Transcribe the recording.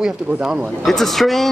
We have to go down one. It's a strange